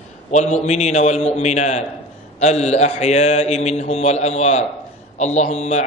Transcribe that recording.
والمؤمنين والمؤمنات الأحياء منهم والأموات. اللهم.